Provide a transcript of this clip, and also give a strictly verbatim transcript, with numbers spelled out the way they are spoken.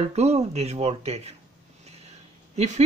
To this voltage. If we